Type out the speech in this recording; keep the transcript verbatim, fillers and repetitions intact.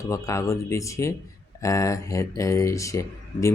অথবা কাগজ বিছিয়ে সে ডিম।